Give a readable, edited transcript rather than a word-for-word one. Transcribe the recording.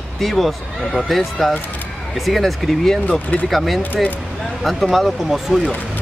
Activos en protestas, que siguen escribiendo críticamente, han tomado como suyo.